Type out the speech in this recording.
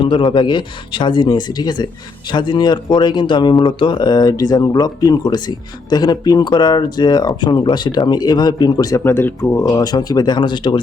সুন্দরভাবে আগে সাজিয়ে নিয়েছি, ঠিক আছে। সাজিয়ে নেওয়ার পরে কিন্তু আমি মূলত ডিজাইনগুলো প্রিন্ট করেছি। তো এখানে প্রিন্ট করার যে অপশনগুলো সেটা আমি এভাবে প্রিন্ট করেছি, আপনাদের একটু সংক্ষেপে দেখানোর চেষ্টা করেছি।